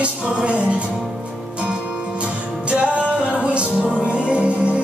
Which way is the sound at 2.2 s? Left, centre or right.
Right.